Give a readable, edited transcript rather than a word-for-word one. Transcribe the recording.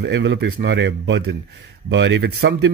Envelope is not a burden. But if it's something